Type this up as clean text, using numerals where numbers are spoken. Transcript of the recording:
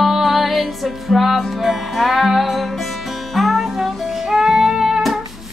Want a proper house. I don't care.